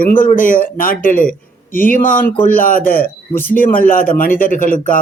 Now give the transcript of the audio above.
எங்களுடைய நாட்டிலே ஈமான் கொள்ளாத முஸ்லீம் அல்லாத மனிதர்களுக்காக.